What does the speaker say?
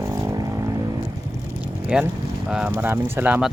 Yan, maraming salamat.